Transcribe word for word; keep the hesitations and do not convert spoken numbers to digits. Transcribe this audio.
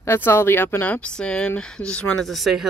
That's all the up and ups, and I just wanted to say hello.